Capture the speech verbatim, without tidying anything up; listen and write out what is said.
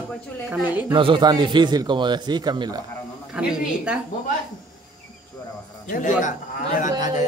Camilita. No sos tan difícil como decís, Camila. Camilita. Chuleta.